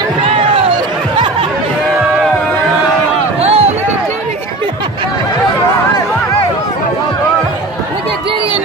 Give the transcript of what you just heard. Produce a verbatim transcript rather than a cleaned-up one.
Oh, look at Diddy. Look at Diddy.